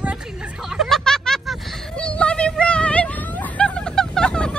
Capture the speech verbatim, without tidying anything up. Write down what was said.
Wrenching this car. Let me run!